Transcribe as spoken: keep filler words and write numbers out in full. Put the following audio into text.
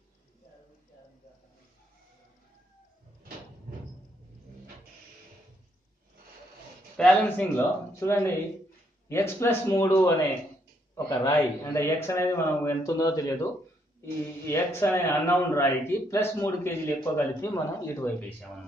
బ్యాలెన్సింగ్లో చూడండి, X plus మూడు అనే ఒక రాయి, అంటే ఎక్స్ అనేది మనం ఎంత ఉందో తెలియదు, ఈ ఎక్స్ అనే అన్నౌన్ రాయికి ప్లస్ మూడు కేజీలు ఎక్కువ కలిపి మనం ఇటువైపు వేసామన్నమాట.